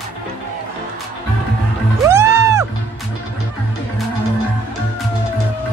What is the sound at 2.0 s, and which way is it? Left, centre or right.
Music, centre.